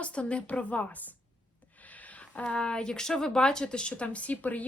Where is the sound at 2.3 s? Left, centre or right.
Left.